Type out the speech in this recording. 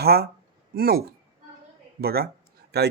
10-9. बघा काय.